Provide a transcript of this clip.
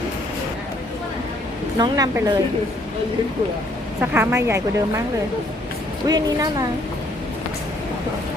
น้องนำไปเลย สาขาใหม่ใหญ่กว่าเดิมมากเลย อุ้ยอันนี้น่ารัก